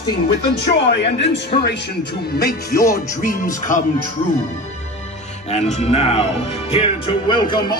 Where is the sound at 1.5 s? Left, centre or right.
Left.